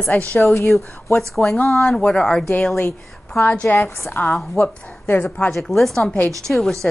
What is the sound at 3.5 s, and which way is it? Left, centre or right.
Speech, left.